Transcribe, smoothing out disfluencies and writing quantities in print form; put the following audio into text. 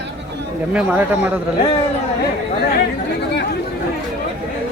ಎಮ್ಮೆ ಮಾರಾಟ ಮಾಡೋದ್ರಲ್ಲಿ.